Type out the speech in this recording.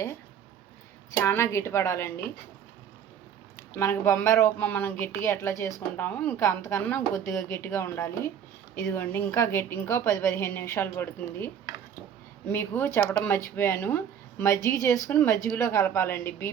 చాలా గట్టిపడాలండి. మనకి బొంబాయి రవ్వ ఉప్మా మనం గట్టిగా ఎట్లా చేసుకుంటామో ఇంకా అంతకన్నా కొద్దిగా గట్టిగా ఉండాలి. ఇదిగోండి, ఇంకా 10-15 నిమిషాలు పడుతుంది. మీకు చెప్పడం మర్చిపోయాను, మజ్జిగ చేసుకుని మజ్జిగలో కలపాలండి.